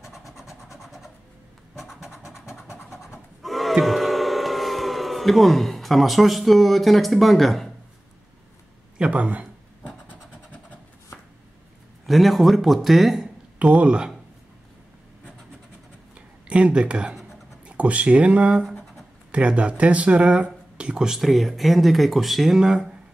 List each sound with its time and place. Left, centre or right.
0.0 s vehicle: centre
1.8 s scratch: centre
3.4 s crowd: centre
8.9 s speech: centre
12.1 s speech: centre
13.6 s speech: centre
16.2 s a sound: centre
17.6 s speech: right
21.2 s speech: centre